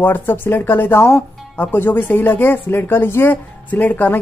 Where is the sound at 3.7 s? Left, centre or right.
Left.